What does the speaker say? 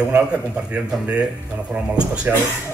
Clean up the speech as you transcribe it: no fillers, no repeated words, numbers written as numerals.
Diagonal que compartirem també d'una forma molt especial.